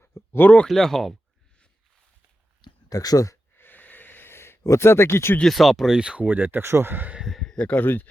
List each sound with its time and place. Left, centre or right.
0.0 s a sound: left
0.7 s speech: centre
2.9 s speech: left
3.6 s a sound: left
4.8 s speech: left
5.4 s speech: centre
6.2 s speech: right
6.6 s speech: right
6.9 s speech: right
7.5 s speech: left